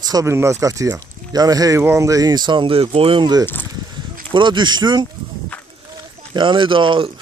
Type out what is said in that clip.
Çıxa bilməz qətiyyən. Yəni heyvandır, insandır, qoyundur. Bura düşdün, yəni daha.